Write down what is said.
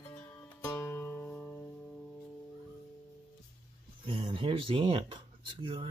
And here's the amp. It's